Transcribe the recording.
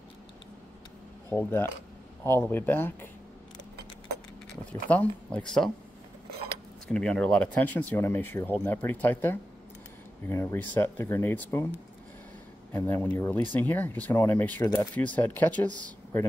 Hold that all the way back with your thumb, like so. It's going to be under a lot of tension, so you want to make sure you're holding that pretty tight there. You're going to reset the grenade spoon. And then when you're releasing here, you're just going to want to make sure that fuse head catches right in.